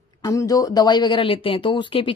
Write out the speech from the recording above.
हम जो दवाई वगैरह लेते हैं तो उसके पीछे।